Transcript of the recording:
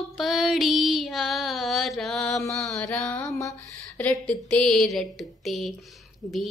पड़िया, रामा रामा रटते रटते।